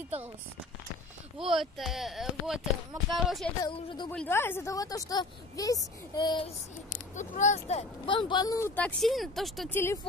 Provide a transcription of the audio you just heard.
Вот, ну, короче, это уже дубль 2 из-за того, то, что весь тут просто бомбанул так сильно, то, что телефон.